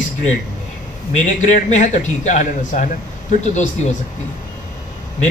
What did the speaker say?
Grade में है। मेरे ग्रेड में है तो ठीक है, अहलन व सहलन, फिर तो दोस्ती हो सकती है।